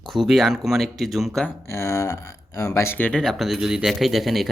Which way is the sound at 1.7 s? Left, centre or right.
Left.